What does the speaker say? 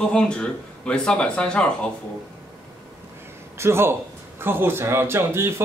峰值为332毫伏。之后，客户想要降低。